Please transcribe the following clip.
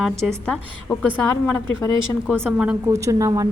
చేస్తా. ఒక్కసారి మన ప్రిపరేషన్ కోసం మనం కూర్చున్నామంటే.